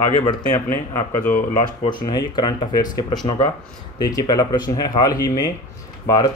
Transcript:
आगे बढ़ते हैं अपने आपका जो लास्ट पोर्शन है ये करंट अफेयर्स के प्रश्नों का। देखिए पहला प्रश्न है, हाल ही में भारत